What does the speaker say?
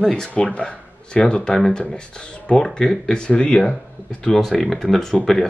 Una disculpa, siendo totalmente honestos, porque ese día estuvimos ahí metiendo el súper, ya